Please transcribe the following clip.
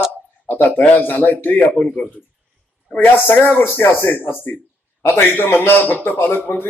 आता तयार झालाय, तेही आपण करतो. त्यामुळे या सगळ्या गोष्टी असतील. आता इथं म्हणणार फक्त पालकमंत्री.